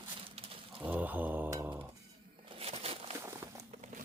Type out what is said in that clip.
어허.